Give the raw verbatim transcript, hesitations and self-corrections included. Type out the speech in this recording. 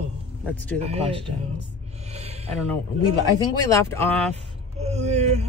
Let's do the questions. I don't know. We I think we left off.